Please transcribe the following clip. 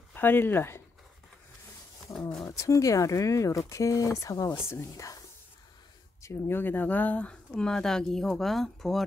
8일날 청계알을 이렇게 사가 왔습니다. 지금 여기다가 엄마닭 2호가 부화를.